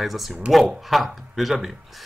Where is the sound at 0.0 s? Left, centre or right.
Centre.